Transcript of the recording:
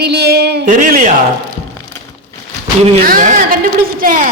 தெரியலையே. தெரியலையா? இருங்க, இருங்க. கண்டுபிடிச்சிட்டேன்.